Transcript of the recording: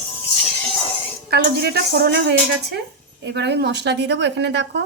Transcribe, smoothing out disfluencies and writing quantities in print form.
কালো জিরেটা ফোড়নে হয়ে গেছে, এবার আমি মশলা দিয়ে দেবো। এখানে দেখো।